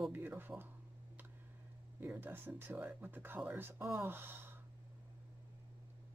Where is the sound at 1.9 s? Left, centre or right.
Right.